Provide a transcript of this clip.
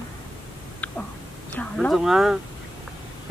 Yog los.